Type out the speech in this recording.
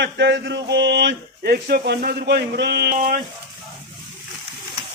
28 रुपये, 150 रुपये इम्रान.